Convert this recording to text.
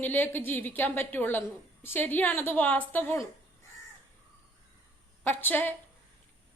മുന്നിലേക്ക് ജീവിക്കാൻ പറ്റുള്ളെന്ന്. ശരിയാണത്, വാസ്തവമാണ്. പക്ഷേ